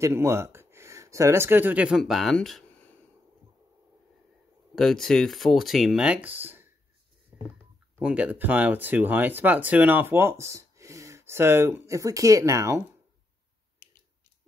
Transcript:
Didn't work. So let's go to a different band. Go to 14 megs. Won't get the power too high. It's about 2.5 watts. So if we key it now,